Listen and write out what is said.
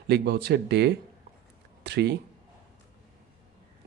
লিখবা হচ্ছে ডে 3।